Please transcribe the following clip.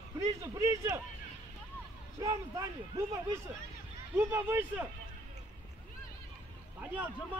Ближе, ближе. Шығамыз, Дани. Буба, выше. Буба, выше. Даниял, 20.